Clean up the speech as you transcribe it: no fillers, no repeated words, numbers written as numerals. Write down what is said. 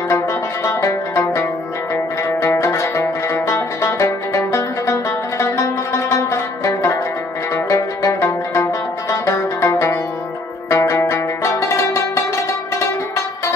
(no speech)